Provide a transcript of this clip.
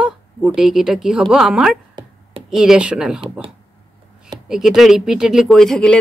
গোটেইকেইটা কি হ'ব আমাৰ? ইৰেচনেল হ'ব। এইকেইটা ৰিপিটেডলি কৰি থাকিলে।